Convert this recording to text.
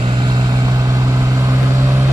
(no speech)